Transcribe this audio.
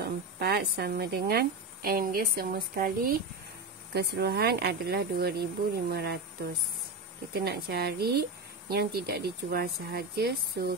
4 sama dengan N dia semua sekali keseluruhan adalah 2500. Kita nak cari yang tidak dijual sahaja. So